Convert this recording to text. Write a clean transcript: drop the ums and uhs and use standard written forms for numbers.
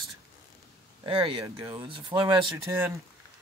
There you go. It's a Flowmaster 10.